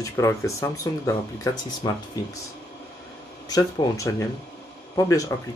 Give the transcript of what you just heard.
Pralkę Samsung do aplikacji SmartThings. Przed połączeniem pobierz aplikację.